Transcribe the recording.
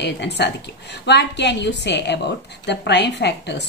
എഴുതാൻ സാധിക്കും. What can you say about the prime factors?